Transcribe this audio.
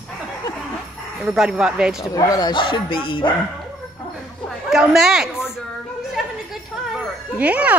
Everybody bought vegetables. What I should be eating. Go Max! He's having a good time. Yeah.